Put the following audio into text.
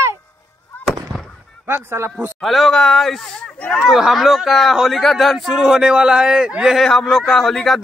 भाग साला फूस। हेलो गाइस, तो हम लोग का होलिका दहन शुरू होने वाला है। ये है हम लोग का होलिका।